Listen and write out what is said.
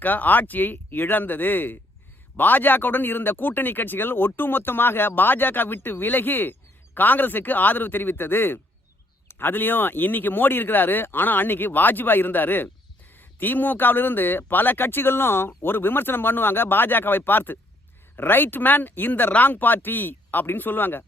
ஆட்சியை இழந்தது. பாஜகவுடன் இருந்த கூட்டணி கட்சிகள் ஒட்டுமொத்தமாக பாஜக விட்டு விலகி காங்கிரசுக்கு ஆதரவு தெரிவித்தது. அதுலேயும் இன்னைக்கு மோடி இருக்கிறாரு, ஆனால் அன்னைக்கு வாஜ்பாய் இருந்தார். திமுகவிலிருந்து பல கட்சிகளும் ஒரு விமர்சனம் பண்ணுவாங்க பாஜகவை பார்த்து, right man in the wrong party அப்படின்னு சொல்லுவாங்க.